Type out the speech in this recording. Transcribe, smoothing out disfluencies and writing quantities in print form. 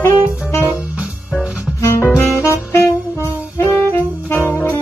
(no speech)